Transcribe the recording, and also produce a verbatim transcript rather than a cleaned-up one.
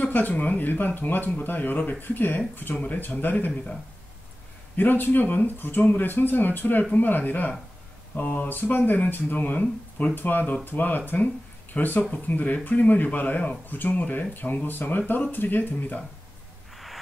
하중은 일반 동하중보다 여러 배 크게 구조물에 전달이 됩니다. 이런 충격은 구조물의 손상을 초래할 뿐만 아니라 어, 수반되는 진동은 볼트와 너트와 같은 결속 부품들의 풀림을 유발하여 구조물의 견고성을 떨어뜨리게 됩니다.